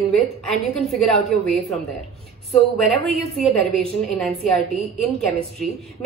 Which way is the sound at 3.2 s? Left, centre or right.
Centre.